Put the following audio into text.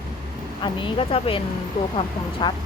อันนี้ก็จะเป็นตัวความคมชัด